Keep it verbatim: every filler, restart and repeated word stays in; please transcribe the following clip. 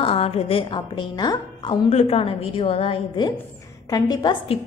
ஆகுது அப்படின்னா உங்களுக்கான வீடியோ தான் இது. கண்டிப்பாக ஸ்கிப்.